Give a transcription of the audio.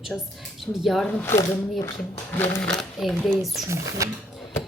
Yapacağız. Şimdi yarının programını yapayım. Yarın da evdeyiz çünkü.